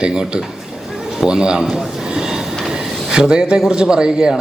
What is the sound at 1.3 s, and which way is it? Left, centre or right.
Speech, centre.